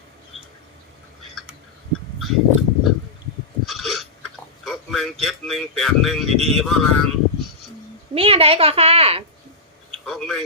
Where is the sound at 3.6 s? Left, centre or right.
Centre.